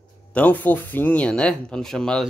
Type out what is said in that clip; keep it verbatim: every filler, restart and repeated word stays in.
Tão fofinha, né? Pra não chamar ela.